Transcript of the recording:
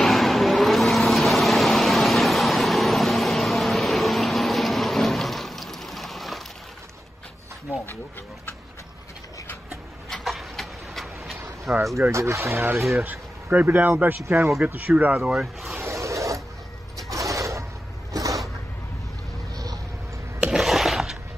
Small wheelbarrow. All right, we got to get this thing out of here. Scrape it down the best you can. We'll get the chute out of the way.